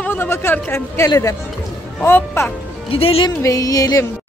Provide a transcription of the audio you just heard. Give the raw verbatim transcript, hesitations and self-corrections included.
Bana bakarken. Gel hadi. Hoppa. Gidelim ve yiyelim.